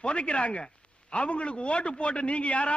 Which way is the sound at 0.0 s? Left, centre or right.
Left.